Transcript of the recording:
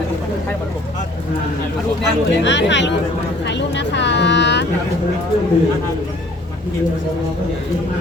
ถ่ายรูป ถ่ายรูป ถ่ายรูปนะคะ